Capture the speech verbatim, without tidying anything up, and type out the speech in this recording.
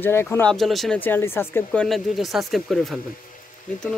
যারা এখনও আফজাল হোসেনের চ্যানেলটি সাবস্ক্রাইব করেন না, দ্রুত সাবস্ক্রাইব করে ফেলবেন। নিত্য।